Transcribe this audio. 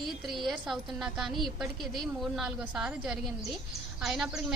3 years అవుతున్నా కానీ ఇప్పటికి ఇది 3-4 సార్లు జరిగింది. అయినప్పటికీ.